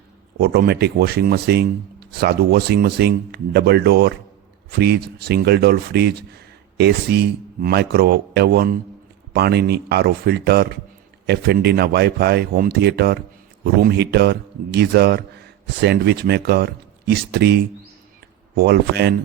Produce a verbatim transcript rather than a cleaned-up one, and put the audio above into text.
Automatic washing machine, સાદું washing machine, double door fridge, single door fridge, A C, micro oven, પાણીની RO filter, એફએનડીના WiFi, home theatre, room heater, geyser, sandwich maker, ઇસ્ત્રી, wall fan.